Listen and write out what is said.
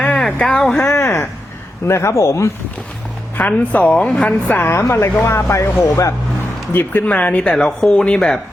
595นะครับผม1,200 1,300อะไรก็ว่าไปโอ้โหแบบหยิบขึ้นมานี่แต่ละคู่นี่แบบ